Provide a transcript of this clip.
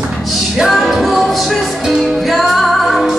Światło wszystkich gwiazd.